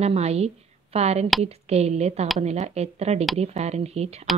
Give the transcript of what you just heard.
സമാനമായി ഫാരൻഹീറ്റ് സ്കെയിലിലെ താപനില എത്ര ഡിഗ്രി ഫാരൻഹീറ്റ് ആണ്?